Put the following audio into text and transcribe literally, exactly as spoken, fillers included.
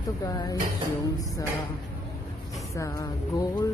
Ito guys, yung sa sa gold.